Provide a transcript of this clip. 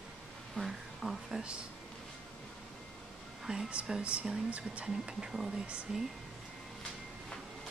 Or office. High exposed ceilings with tenant controlled AC.